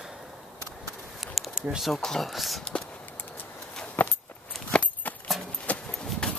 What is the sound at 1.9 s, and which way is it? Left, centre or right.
Speech, centre.